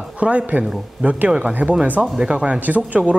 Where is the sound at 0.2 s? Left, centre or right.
Right.